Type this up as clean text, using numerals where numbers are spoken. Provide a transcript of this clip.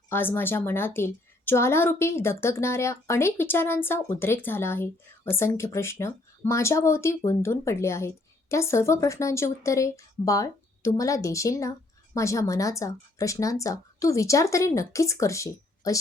आज माझ्या मनातील ज्वालारूपी धगधगणाऱ्या अनेक विचारांचा उद्रेक झाला आहे. असंख्य प्रश्न माझ्याभोवती गुंतून पडले आहेत. त्या सर्व प्रश्नांची उत्तरे बाळ तू मला देशील ना? माझ्या मनाचा, प्रश्नांचा तू विचार तरी नक्कीच करशील.